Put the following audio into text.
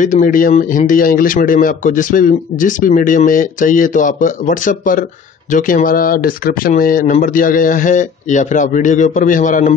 Medium, Hindi या English medium में आपको जिस भी मीडियम में चाहिए तो आप व्हाट्सएप पर, जो कि हमारा डिस्क्रिप्शन में नंबर दिया गया है, या फिर आप वीडियो के ऊपर भी हमारा नंबर।